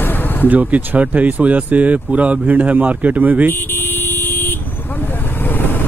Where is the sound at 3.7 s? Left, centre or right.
Left.